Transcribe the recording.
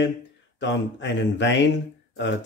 Dann einen Wein,